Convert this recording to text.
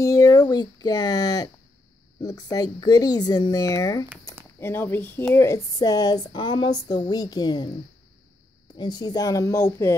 Here we got, looks like goodies in there. And over here it says almost the weekend. And she's on a moped.